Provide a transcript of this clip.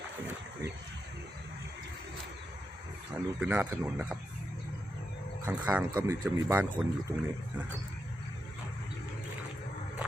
นี่ อันนู้นเป็นหน้าถนนนะครับ ข้างๆก็จะมีบ้านคนอยู่ตรงนี้นะครับ